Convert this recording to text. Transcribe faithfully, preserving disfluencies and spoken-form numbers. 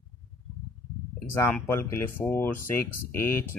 Example के लिए four, six, eight.